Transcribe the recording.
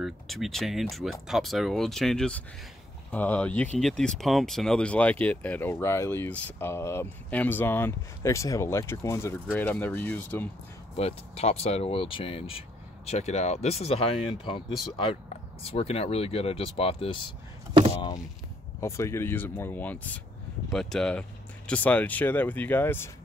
To be changed with topside oil changes. You can get these pumps and others like it at O'Reilly's, Amazon. They actually have electric ones that are great. I've never used them, but topside oil change. Check it out. This is a high-end pump. It's working out really good. I just bought this. Hopefully I get to use it more than once. But just thought I'd share that with you guys.